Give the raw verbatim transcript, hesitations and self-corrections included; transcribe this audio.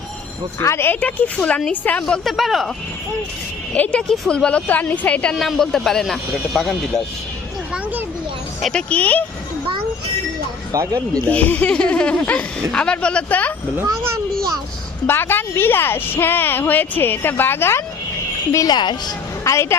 আর এটা কি ফুল আনিসা বলতে পারো? এটা কি ফুল বলো তো আনিসা? এটার নাম বলতে পারে না। এটা একটা বাগান বিলাস। এটা কি? বাগান বিলাস। আবার বলো তো। বলো। বাগান বিলাস। হ্যাঁ হয়েছে, এটা বাগান বিলাস। আর এটা?